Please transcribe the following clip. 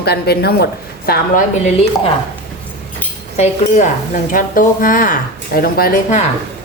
กันเป็นทั้งหมด 300 มิลลิลิตรค่ะ ใส่เกลือ 1 ช้อนโต๊ะค่ะ ใส่ลงไปเลยค่ะ